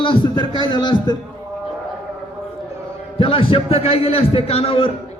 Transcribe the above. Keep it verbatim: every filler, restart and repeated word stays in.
असतं तर काय झालं असतं? त्याला शब्द काय गेले असते कानावर?